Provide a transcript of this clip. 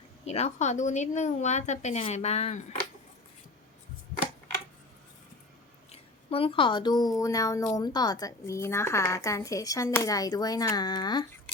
เราขอดูนิดนึงว่าจะเป็นยังไงบ้าง มนขอดูแนวโน้มต่อจากนี้นะคะ การ take action ใดๆด้วยนะ